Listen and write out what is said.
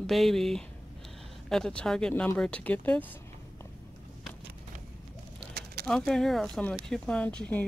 Baby at the Target number to get this. Okay, here are some of the coupons you can